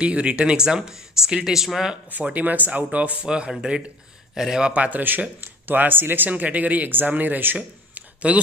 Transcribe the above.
Written exam. Skill ટેસ્ટમાં 40 marks out of 100 રહેવા પાત્ર છે. તો આ સિલેક્શન કેટેગરી એક્ઝામની રહેશે. તો.